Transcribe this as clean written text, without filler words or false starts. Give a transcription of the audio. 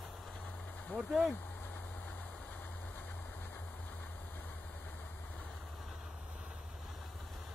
Morting!